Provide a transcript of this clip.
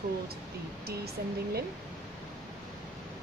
Called the descending limb.